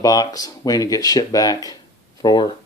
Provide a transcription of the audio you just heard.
Box waiting to get shipped back for